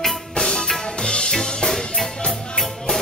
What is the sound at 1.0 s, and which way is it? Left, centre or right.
Drum kit, left.